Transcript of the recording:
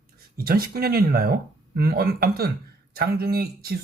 2019년이었나요? 아무튼 장중에 지수.